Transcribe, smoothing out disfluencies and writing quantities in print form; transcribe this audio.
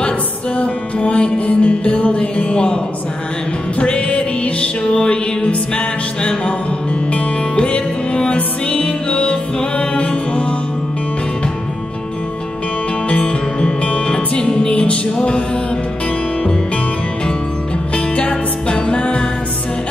What's the point in building walls? I'm pretty sure you've smashed them all with one single phone call. I didn't need your help. Got this by myself.